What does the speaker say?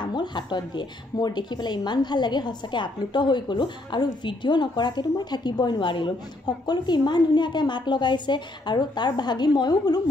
তামোল হাতত দিয়ে। মোৰ দেখি পেলাই ইমান ভাল লাগে, সঁচাকৈ আপ্লুত হৈ গ'লোঁ আৰু ভিডিঅ' নকৰাকৈতো মই থাকিবই নোৱাৰিলোঁ। সকলোকে ইমান ধুনীয়াকৈ মাত লগাইছে আৰু তাৰ ভাগি ময়ো হ'লোঁ।